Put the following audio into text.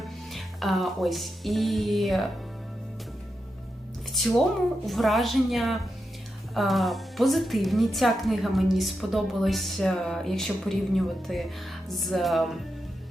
Ось, і в цілому враження позитивні. Ця книга мені сподобалась, якщо порівнювати з.